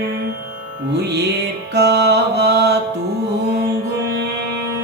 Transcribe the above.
உயிர்காவா தூங்கும்.